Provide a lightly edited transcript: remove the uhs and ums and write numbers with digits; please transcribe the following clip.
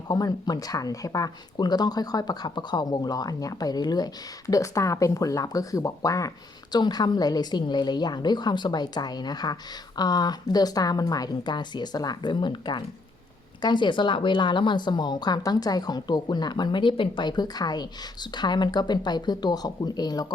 เพราะมันชันใช่ปะคุณก็ต้องค่อยๆ ประคับประคองวงล้ออันเนี้ยไปเรื่อยๆ The Star เป็นผลลัพธ์ก็คือบอกว่าจงทำหลาย ๆ สิ่งหลาย ๆ อย่างด้วยความสบายใจนะคะ The Star มันหมายถึงการเสียสละด้วยเหมือนกัน การเสียสละเวลาและมันสมองความตั้งใจของตัวคุณนะมันไม่ได้เป็นไปเพื่อใคร สุดท้ายมันก็เป็นไปเพื่อตัวของคุณเองแล้วก็